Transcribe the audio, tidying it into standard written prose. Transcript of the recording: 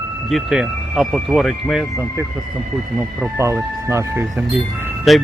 Діти, а потвори тьми з антихристом Путіном пропали з нашої землі. Дай.